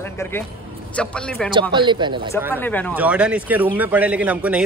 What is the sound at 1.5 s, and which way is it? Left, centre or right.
Speech, centre.